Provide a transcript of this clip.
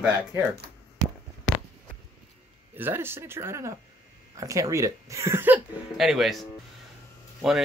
Back here. Is that his signature? I don't know. I can't read it. Anyways, want to